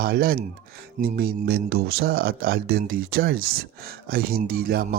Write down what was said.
Ni Maine Mendoza at Alden Richards ay hindi lamang.